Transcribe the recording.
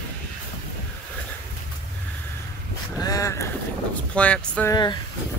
Those plants there.